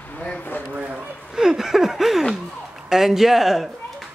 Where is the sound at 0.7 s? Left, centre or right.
Right.